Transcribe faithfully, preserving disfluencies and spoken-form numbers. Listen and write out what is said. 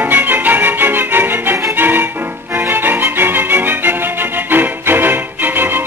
(no speech)